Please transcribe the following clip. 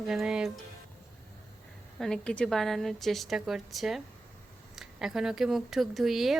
এখানে অনেক কিছু বানানোর চেষ্টা করছে। এখন ওকে মুখ টুক ধুইয়ে।